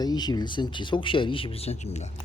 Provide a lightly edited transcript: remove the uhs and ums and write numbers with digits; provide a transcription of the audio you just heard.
21cm, 속시야 21cm입니다.